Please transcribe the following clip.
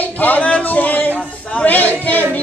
Break every chain, break every